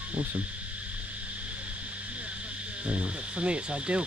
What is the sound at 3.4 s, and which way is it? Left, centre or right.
Speech, right.